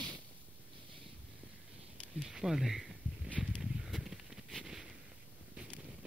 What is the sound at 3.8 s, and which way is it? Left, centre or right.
Horse, centre.